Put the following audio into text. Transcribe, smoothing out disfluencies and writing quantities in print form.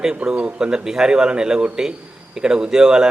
ఇప్పుడు కొందరు బిహారీ వాళ్ళని ఎల్లగొట్టి ఇక్కడ ఉద్యోగాల.